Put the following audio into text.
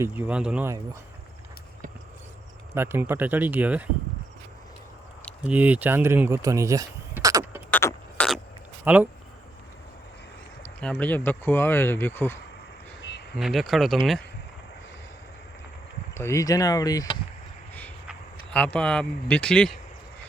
ગયું, વાંધો ન આવ્યો. બાકીની પટે ચડી ગઈ. હવે હજી ચાંદરીને ગોતવાની છે. હાલો, આપણે જો ભીખું આવે છે, ભીખું ને દેખાડો તમને. તો એ છે ને આપણી આપા ભીખલી.